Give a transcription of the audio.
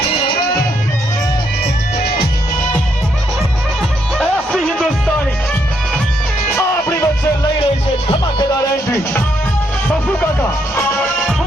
SP Hindustani આપણી વચ્ચે લઈ રહી છે ધમાકેદાર એન્ટ્રી. બફુ કાકા.